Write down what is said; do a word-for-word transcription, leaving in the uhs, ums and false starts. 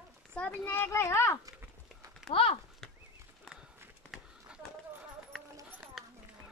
सबिना एक्लै हो हो।